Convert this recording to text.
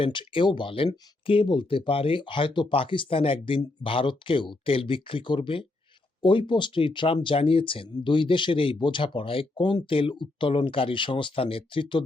এও বলেন, কে বলতে পারে, হয়তো পাকিস্তান একদিন ভারতকেও তেল বিক্রি করবে। ওই পোস্টেই ট্রাম্প জানিয়েছেন, দুই দেশের এই বোঝাপড়ায় কোন তেল উত্তোলনকারী সংস্থা নেতৃত্ব।